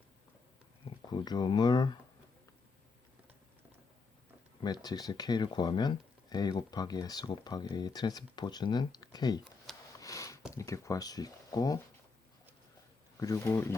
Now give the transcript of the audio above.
구조물 매트릭스 K를 구하면 A 곱하기 S 곱하기 A transpose는 K 이렇게 구할 수 있고, 그리고 이